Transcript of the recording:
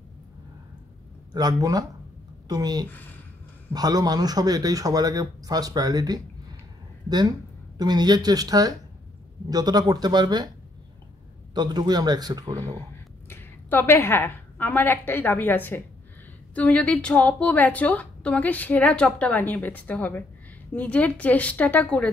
রাখবো না। তুমি ভালো মানুষ হবে, এটাই সবার আগে ফার্স্ট প্রায়োরিটি। দেন তুমি নিজের চেষ্টায় যতটা করতে পারবে ততটুকুই আমরা অ্যাকসেপ্ট করে নেব। তবে হ্যাঁ, আমার একটাই দাবি আছে, তুমি যদি চপও বেচো তোমাকে সেরা চপটা বানিয়ে বেচতে হবে, নিজের চেষ্টাটা করে।